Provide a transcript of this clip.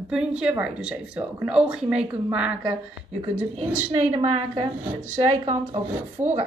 Puntje waar je dus eventueel ook een oogje mee kunt maken. Je kunt een insnede maken met de zijkant, ook naar voren.